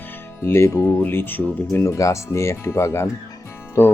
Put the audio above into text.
লেবু, লিচু বিভিন্ন গাছ নিয়ে একটি বাগান। তো।